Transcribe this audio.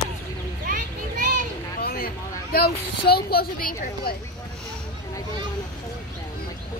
That was so close to being fair play. And I don't want to hold them, like.